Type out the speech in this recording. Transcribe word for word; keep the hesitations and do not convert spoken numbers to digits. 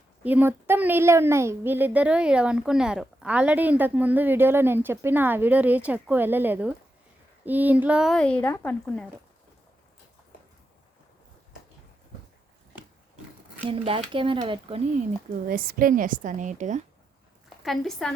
ఇది మొత్తం నీళ్ళే ఉన్నాయి. వీళ్ళిద్దరూ ఇక్కడ అనుకున్నారు. ఆల్రెడీ ఇంతకు ముందు వీడియోలో నేను చెప్పిన ఆ వీడియో రీచ్ ఎక్కువ వెళ్ళలేదు. ఈ ఇంట్లో ఈడ పనుకున్నారు. నేను బ్యాక్ కెమెరా పెట్టుకొని మీకు ఎక్స్ప్లెయిన్ చేస్తాను నీట్గా. కనిపిస్తాను.